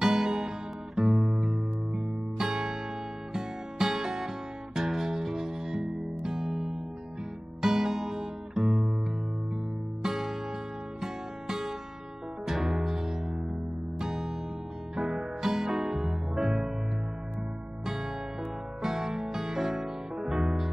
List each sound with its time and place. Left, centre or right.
0.0 s music: centre
1.1 s music: centre
2.0 s music: centre
10.0 s music: centre
18.8 s music: centre